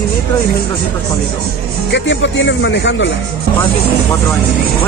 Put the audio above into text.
Nitro y 1200 con nitro. ¿Qué tiempo tienes manejándola? Fácil, como 4 años.